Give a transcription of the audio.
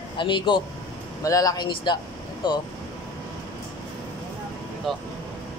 Amigo, malalaking isda. Ito. Ito.